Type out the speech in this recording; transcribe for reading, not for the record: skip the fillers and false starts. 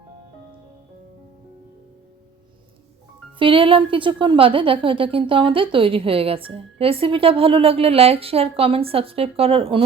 ফিরে এলাম কিছুক্ষণ বাদে। দেখো এটা কিন্তু আমাদের তৈরি হয়ে গেছে। রেসিপিটা ভালো লাগলে like, share, comment, subscribe করার অনুরোধ।